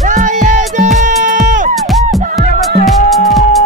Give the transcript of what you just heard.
Dai, Edo!